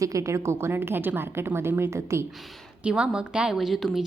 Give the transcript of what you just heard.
Desiccated coconut घ्या, जे मार्केटमध्ये मिळतं ते, किंवा मग त्याऐवजी तुम्ही.